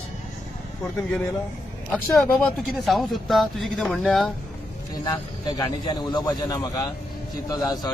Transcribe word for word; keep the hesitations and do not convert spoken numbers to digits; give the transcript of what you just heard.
परतून घेवन येयला. अक्षय बाबा, तूं कितें सांगूंक सोदता? तुजें कितें म्हणणें आहा? ते ना, त्या गाणीचे आनी उलोवपाचें ना म्हाका. चितो.